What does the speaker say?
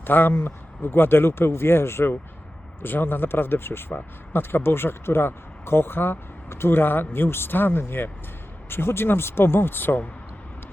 Tam w Guadalupe uwierzył, że ona naprawdę przyszła. Matka Boża, która kocha, która nieustannie przychodzi nam z pomocą.